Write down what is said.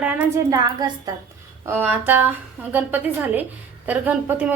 जे डाग असतात, आता गणपती झाले तर गणपतीमध्ये.